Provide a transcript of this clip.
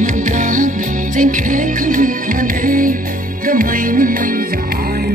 Cheng khe khou khwan e, kamei ni mei za ai.